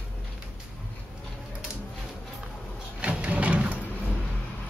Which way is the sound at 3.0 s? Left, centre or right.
Right.